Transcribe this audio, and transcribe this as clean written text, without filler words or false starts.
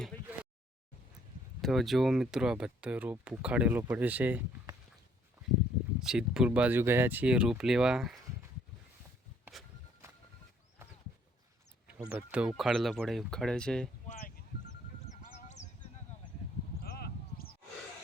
તો જો મિત્રો, આ બધો રોપ ઉખાડેલો પડ્યો છે. સિદ્ધપુર બાજુ ગયા છીએ રોપ લેવા. બધો ઉખાડેલો પડે, ઉખાડ્યો છે.